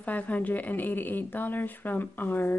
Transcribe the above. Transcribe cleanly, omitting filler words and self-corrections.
$588 from our